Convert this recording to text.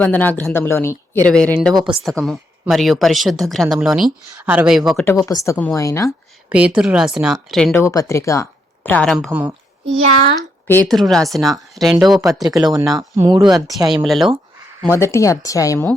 నిబంధన గ్రంథంలోని 22వ పుస్తకము మరియు పరిశుద్ధ గ్రంథంలోని 61వ పుస్తకము అయిన పేతురు రాసిన రెండవ పత్రిక ప్రారంభము. Ja. పేతురు రాసిన రెండవ పత్రికలో ఉన్న 3 అధ్యాయములలో మొదటి అధ్యాయము.